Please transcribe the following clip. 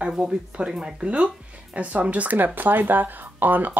I will be putting my glue, and so I'm just gonna apply that on.